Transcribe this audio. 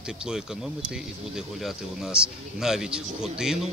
Тепло економити і буде гуляти у нас навіть в годину.